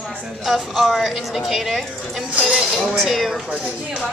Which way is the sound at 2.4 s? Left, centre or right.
Centre.